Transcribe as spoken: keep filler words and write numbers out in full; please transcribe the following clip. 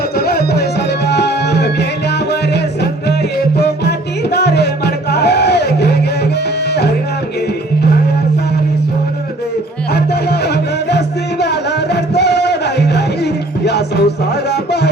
चलतोय सरकार. मेल्यावर संग येतो माती तारे मडका. घे घे घे हरिनाम घे, माया सारी सोडून दे, हाताला नसीबाला रडतो नाही नाही या संसारा.